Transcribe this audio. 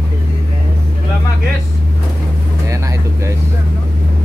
Lama, guys. Enak itu, guys.